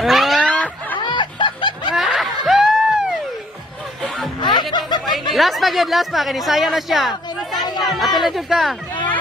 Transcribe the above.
Last pa gyud, last pa kay sayang na siya. Apil na jud ka.